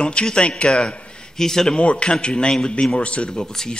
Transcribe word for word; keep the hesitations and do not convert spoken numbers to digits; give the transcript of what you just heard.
Don't you think, uh, he said a more country name would be more suitable. He